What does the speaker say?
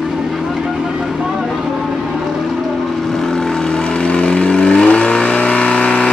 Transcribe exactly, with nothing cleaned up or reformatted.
(no speech)